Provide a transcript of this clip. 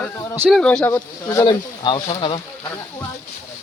Sila raw sakot. Salim. Ah, usa na to.